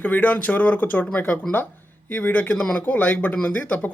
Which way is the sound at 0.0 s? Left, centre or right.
Left.